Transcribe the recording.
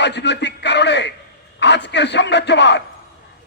রাজনৈতিক কারণে আজকের সাম্রাজ্যবাদ।